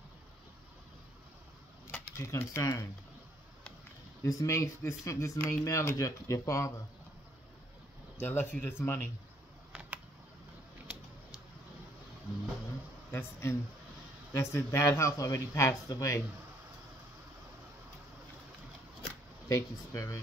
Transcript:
She concerned. This main male is your father that left you this money. Mm-hmm. That's in bad health already passed away. Thank you, Spirit.